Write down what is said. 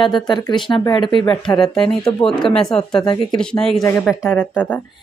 ज़्यादातर कृष्णा बेड पे ही बैठा रहता है, नहीं तो बहुत कम ऐसा होता था कि कृष्णा एक जगह बैठा रहता था।